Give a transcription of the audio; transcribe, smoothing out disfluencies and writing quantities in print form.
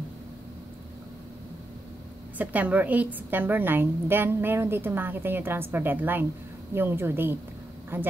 September 8, September 9. Then, meron dito makikita nyo transfer deadline, yung due date. Andyan.